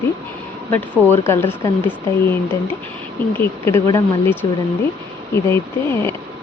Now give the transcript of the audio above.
But 4 colours కనిపిస్తాయి ఏంటంటే. ఇంక ఇక్కడ కూడా మళ్ళీ చూడండి, ఇదైతే.